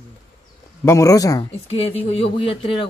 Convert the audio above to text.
Vamos, Rosa. Es que ella dijo, yo voy a traer a